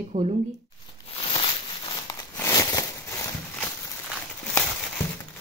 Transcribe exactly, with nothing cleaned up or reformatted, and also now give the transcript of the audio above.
खोलूंगी।